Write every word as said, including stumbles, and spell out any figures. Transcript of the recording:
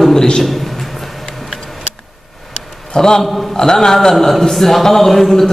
بريشة. تمام. الآن هذا التفسير حقنا ضروري يكون.